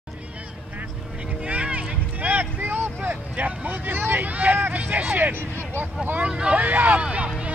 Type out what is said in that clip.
Max, be open! Jeff, move your feet, get in position! Hurry up!